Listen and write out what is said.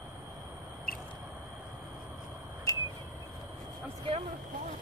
I'm scared I'm gonna fall.